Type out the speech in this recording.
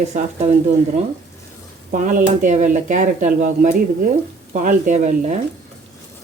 சாஃப்டாக வெந்து வந்துடும். பாலெல்லாம் தேவையில்லை. கேரட் அல்வாவுக்கு மாதிரி இதுக்கு பால் தேவையில்லை.